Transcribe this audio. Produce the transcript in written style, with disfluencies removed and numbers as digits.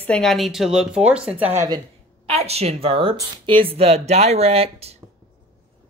Thing I need to look for, since I have an action verb, is the direct